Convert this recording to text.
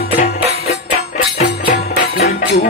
তুমি।